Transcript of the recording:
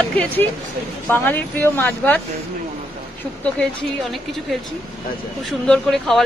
খেয়েছি, বাঙালির প্রিয় মাছ ভাত, শুক্তো খেয়েছি, অনেক কিছু খেয়েছি। খুব সুন্দর করে খাওয়া।